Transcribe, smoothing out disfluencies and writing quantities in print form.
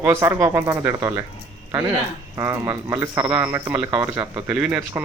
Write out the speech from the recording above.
ఓసారి కోపంతోనే తిడతావులే, కానీ మళ్ళీ సరదా అన్నట్టు మళ్ళీ కవర్ చేస్తావు. తెలివి నేర్చుకున్నావు.